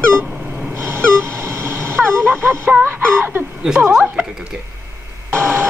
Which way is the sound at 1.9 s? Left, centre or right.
Right.